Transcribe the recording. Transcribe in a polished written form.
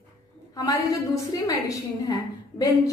हमारी जो दूसरी मेडिसिन है।